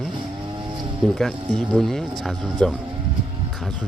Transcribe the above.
그러니까 이분이 자수정, 가수.